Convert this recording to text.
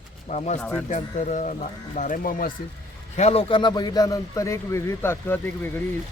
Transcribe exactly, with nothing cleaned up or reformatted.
मामा असतील, त्यानंतर ना- नारायण मामा असतील, ह्या लोकांना बघितल्यानंतर एक वेगळी ताकद, एक वेगळी.